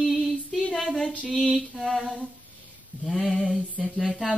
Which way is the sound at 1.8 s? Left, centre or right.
Centre.